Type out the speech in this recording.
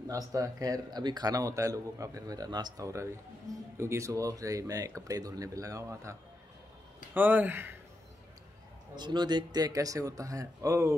नाश्ता, खैर अभी खाना होता है लोगों का, फिर मेरा नाश्ता हो रहा है अभी, क्योंकि सुबह से ही मैं कपड़े धुलने पे लगा हुआ था। और चलो देखते हैं कैसे होता है। ओ।